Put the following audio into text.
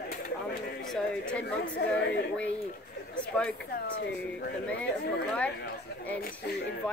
So 10 months ago we spoke to the mayor of Mackay and he invited